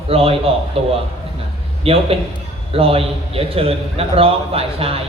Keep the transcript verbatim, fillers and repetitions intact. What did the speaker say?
ลอยออกตัวนะเดี๋ยวเป็นลอย เดี๋ยวเชิญนักร้องฝ่ายชาย